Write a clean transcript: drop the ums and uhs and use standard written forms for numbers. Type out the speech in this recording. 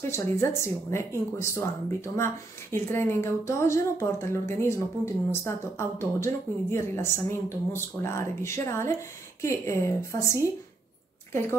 Specializzazione in questo ambito, ma il training autogeno porta l'organismo appunto in uno stato autogeno, quindi di rilassamento muscolare viscerale, che fa sì che il corpo